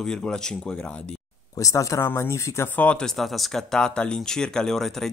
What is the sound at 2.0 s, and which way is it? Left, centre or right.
Speech, left.